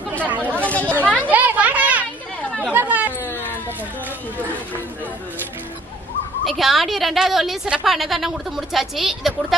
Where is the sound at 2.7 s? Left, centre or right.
Centre.